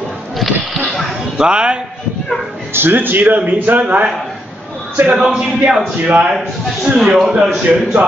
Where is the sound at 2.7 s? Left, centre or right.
Right.